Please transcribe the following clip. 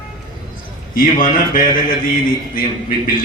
ഈ വന ഭേദഗതി ബില്ല്.